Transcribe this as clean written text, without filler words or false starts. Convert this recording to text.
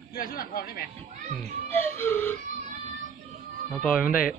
เรือช่วยพอได้ไหม มาปล่อยมันได้